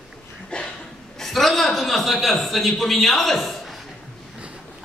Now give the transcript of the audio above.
Страна-то у нас, оказывается, не поменялась.